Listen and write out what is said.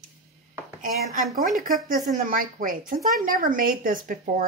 And I'm going to cook this in the microwave. Since I've never made this before,